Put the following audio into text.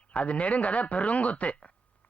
அது நெடுங்கதை பெருங்குத்து.